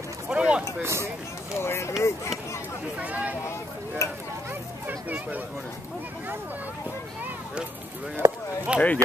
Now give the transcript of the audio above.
1-1. Go, Andrew. Yeah. There you go.